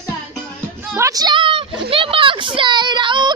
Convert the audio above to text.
Watch out! Me backside!